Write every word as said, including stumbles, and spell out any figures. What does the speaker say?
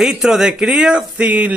Registro de cría sin